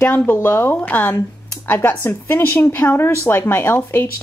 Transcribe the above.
Down below, I've got some finishing powders like my e.l.f. HD.